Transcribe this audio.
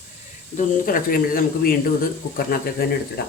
ഇതൊന്ന് തിളച്ച് കഴിയുമ്പോഴത്തേക്ക് നമുക്ക് വീണ്ടും ഇത് കുക്കറിനകത്തേക്ക് തന്നെ എടുത്തിടാം.